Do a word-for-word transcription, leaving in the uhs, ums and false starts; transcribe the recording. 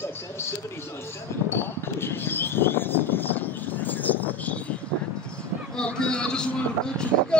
Okay, I just wanted to mention.